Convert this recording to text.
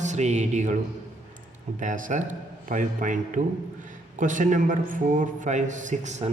ಶ್ರೇಣಿಗಳು ಅಭ್ಯಾಸ 5.2, question number 4, 5, 6.